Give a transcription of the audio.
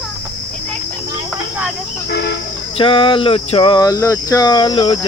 চলো চলো চলো।